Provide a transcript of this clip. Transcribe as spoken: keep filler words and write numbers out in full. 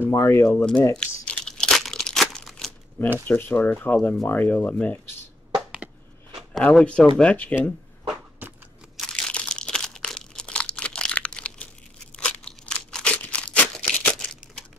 Mario Lemieux. Master Sorter called him Mario Lemieux. Alex Ovechkin.